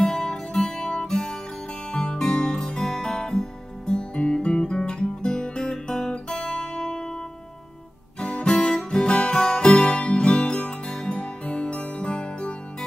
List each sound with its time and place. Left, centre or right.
0.0 s music: centre
8.5 s music: centre